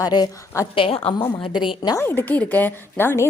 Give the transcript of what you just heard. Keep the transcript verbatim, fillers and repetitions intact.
அத்தை அம்மா மாதிரி, நான் எதுக்கு இருக்கேன், நானே.